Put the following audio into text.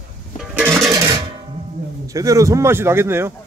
제대로 손맛이 나겠네요.